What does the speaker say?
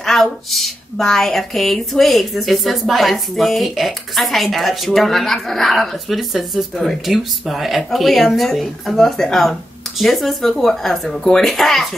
Ouch by FKA Twigs. This it says by It's Lucky X. Okay, actually. That's what it says. It says produced by FKA Twigs. I lost it. Oh, this was recorded. I said recorded.